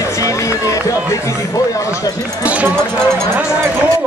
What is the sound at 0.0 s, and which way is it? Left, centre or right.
Music, left.